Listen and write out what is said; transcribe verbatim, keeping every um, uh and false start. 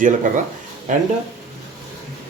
జీలకర్ర అండ్.